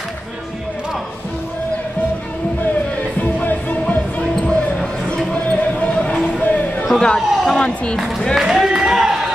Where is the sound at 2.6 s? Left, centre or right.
Left; by 5.2 s centre.